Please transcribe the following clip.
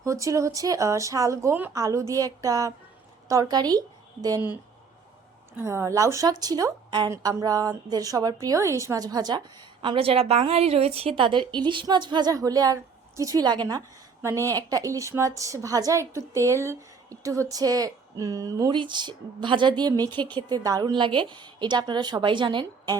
হচ্ছিল হচ্ছে শালগম আলু দিয়ে একটা তরকারি, দেন লাউ শাক ছিল, অ্যান্ড আমাদের সবার প্রিয় ইলিশ মাছ ভাজা। আমরা যারা বাঙালি রয়েছি তাদের ইলিশ মাছ ভাজা হলে আর কিছুই লাগে না। মানে একটা ইলিশ মাছ ভাজা, একটু তেল, একটু হচ্ছে মরিচ ভাজা দিয়ে মেখে খেতে দারুণ লাগে, এটা আপনারা সবাই জানেন।